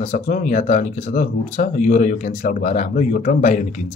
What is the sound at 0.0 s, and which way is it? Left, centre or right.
Speech, left.